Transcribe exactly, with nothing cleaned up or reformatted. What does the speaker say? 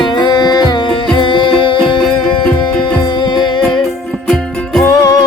ও।